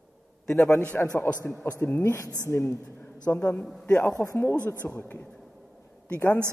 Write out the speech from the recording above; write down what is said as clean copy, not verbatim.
Den er aber nicht einfach aus dem Nichts nimmt, sondern der auch auf Mose zurückgeht. Die ganze